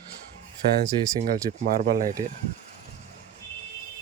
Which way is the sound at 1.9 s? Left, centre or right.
Right.